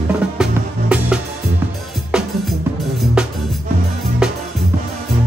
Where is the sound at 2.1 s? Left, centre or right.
Centre.